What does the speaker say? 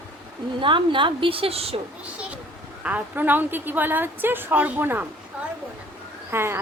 নাম না, বিশেষ্য। বিশেষ। আর প্রোনাউনকে কি বলা হচ্ছে? সর্বনাম। সর্বনাম। হ্যাঁ।